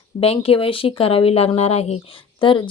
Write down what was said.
Bank KYC करावी लागणार आहे. तर.